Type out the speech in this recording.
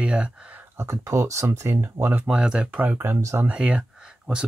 I could port something, one of my other programs on here, or